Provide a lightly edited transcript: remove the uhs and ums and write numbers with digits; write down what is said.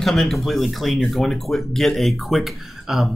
Come in completely clean. You're going to get a quick